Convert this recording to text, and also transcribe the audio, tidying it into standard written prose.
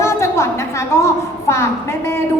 5 จังหวัดนะคะ ก็ฝากแม่ๆด้วย